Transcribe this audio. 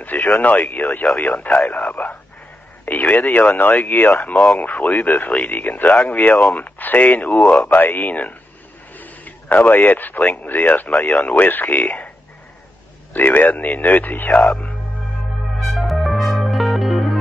Sie schon neugierig auf Ihren Teilhaber. Ich werde Ihre Neugier morgen früh befriedigen. Sagen wir um 10 Uhr bei Ihnen. Aber jetzt trinken Sie erst mal Ihren Whisky. Sie werden ihn nötig haben.